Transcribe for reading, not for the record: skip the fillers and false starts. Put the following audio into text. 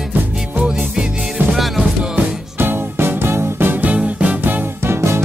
E vou dividir para nós dois.